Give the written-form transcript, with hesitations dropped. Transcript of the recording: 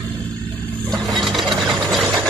(no speech)